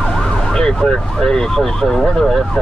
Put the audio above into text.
Okay, clear. 8877, where do I have